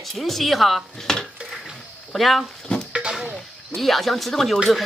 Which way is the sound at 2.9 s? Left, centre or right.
Centre.